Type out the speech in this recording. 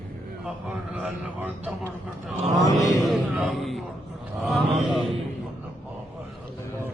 ഖബറിൽ നല്ല വെളിച്ചം കൊടുക്കട്ടെ. സലാമത്ത് കൊടുക്കട്ടെ.